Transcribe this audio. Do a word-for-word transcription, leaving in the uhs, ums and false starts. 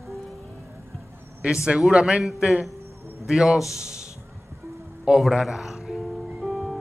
Y seguramente Dios obrará.